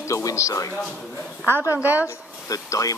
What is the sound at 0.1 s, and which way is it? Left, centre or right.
Speech, left.